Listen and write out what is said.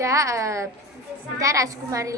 त्या राजकुमारीला.